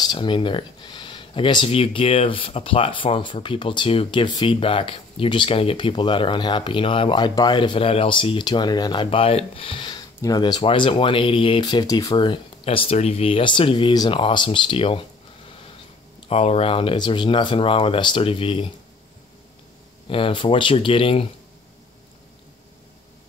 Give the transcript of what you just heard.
I mean, I guess if you give a platform for people to give feedback, you're just going to get people that are unhappy. You know, I'd buy it if it had LC200N. I'd buy it, you know, this. Why is it $188.50 for S30V? S30V is an awesome steel all around. There's nothing wrong with S30V. And for what you're getting,